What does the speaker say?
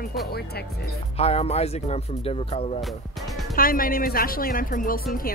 From Fort Worth, Texas. Hi, I'm Isaac and I'm from Denver, Colorado. Hi, my name is Ashley and I'm from Wilson, Kansas.